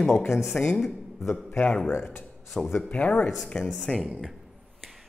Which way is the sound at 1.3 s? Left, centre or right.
Left.